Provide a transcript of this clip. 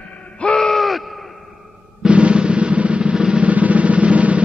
Hut!